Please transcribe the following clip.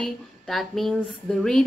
That means the reading.